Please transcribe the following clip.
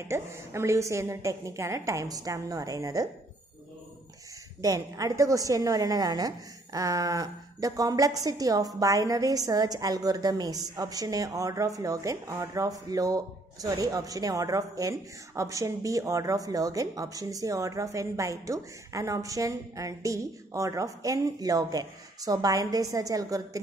നമ്മൾ use ചെയ്യുന്ന ഒരു ടെക്നിക്കാണ് time stamp എന്ന് പറയുന്നത്. Then അടുത്ത question എന്ന് പറയുന്നതാണ്, the complexity of binary search algorithm is: option A, order of log n, order of log, sorry, option A, order of n, option B, order of log n, option C, order of n by 2, and option D, order of n log n. So binary search അൽഗോരിതത്തിന്റെ